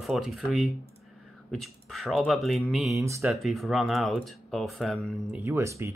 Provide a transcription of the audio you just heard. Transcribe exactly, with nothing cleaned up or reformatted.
forty-three, which probably means that we've run out of um, U S B.